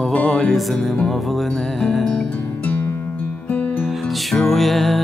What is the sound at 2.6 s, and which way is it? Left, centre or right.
Music, left.